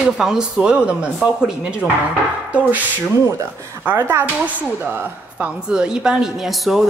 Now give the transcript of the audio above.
这个房子所有的门，包括里面这种门，都是实木的，而大多数的房子一般里面所有的。